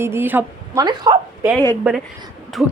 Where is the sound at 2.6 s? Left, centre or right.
Centre.